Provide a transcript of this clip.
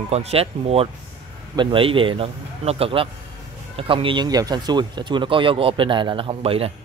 Con set mua bên Mỹ về nó cực lắm, nó không như những dòng Sansui. Sansui nó có dấu gỗ ộp trên này là nó không bị này.